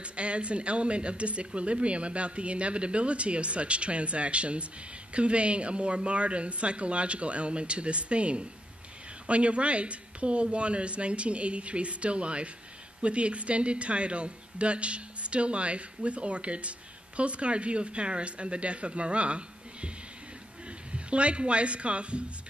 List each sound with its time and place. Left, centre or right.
0.0 s speech: right
20.9 s speech: right